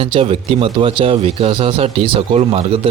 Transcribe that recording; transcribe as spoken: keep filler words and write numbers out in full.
त्यांच्या व्यक्तिमत्वाच्या विकासासाठी सखोल मार्गदर्शन.